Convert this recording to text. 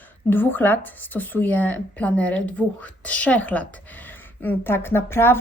2 lat stosuję planery, 2, 3 lat. Tak naprawdę.